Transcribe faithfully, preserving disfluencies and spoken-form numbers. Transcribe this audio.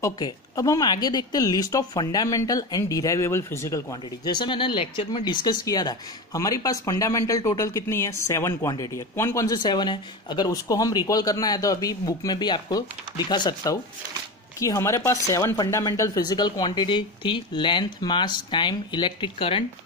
Okay, अब हम आगे देखते हैं list of fundamental and derivable physical quantity. जैसे मैंने लेक्चर में डिस्कस किया था, हमारे पास फंडामेंटल टोटल कितनी है, सेवन क्वांटिटी है। कौन कौन से सेवन है, अगर उसको हम रिकॉल करना है तो अभी बुक में भी आपको दिखा सकता हूँ कि हमारे पास seven fundamental physical quantity थी, length, mass, time, electric current।